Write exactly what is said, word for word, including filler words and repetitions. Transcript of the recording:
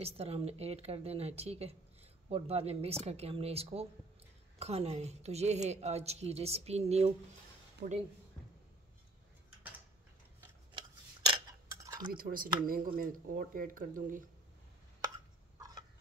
इस तरह हमने ऐड कर देना है, ठीक है। और बाद में मिक्स करके हमने इसको खाना है। तो ये है आज की recipe new pudding. अभी थोड़े से जो मैंगो मैं और ऐड कर दूँगी।